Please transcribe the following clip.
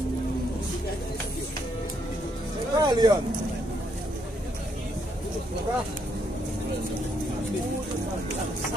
Eliano.